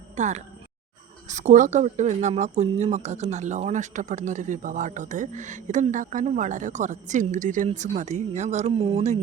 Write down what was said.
താരം. സ്കൂളൊക്കെ വിട്ട് വരുന്ന നമ്മളെ കുഞ്ഞു മക്കൾക്ക് നല്ലോണം ഇഷ്ടപ്പെടുന്ന ഒരു വിഭവമാട്ടോ ഇത്. ഇതുണ്ടാക്കാനും വളരെ കുറച്ച് ഇൻഗ്രീഡിയൻസ് മതി. ഞാൻ വെറും 3.